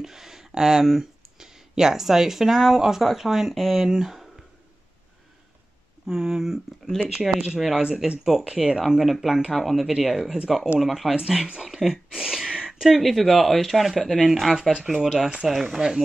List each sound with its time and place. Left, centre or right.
0.0 s speech: centre
6.0 s speech: centre
11.1 s speech: centre
11.7 s a sound: centre
13.1 s speech: centre
14.7 s speech: centre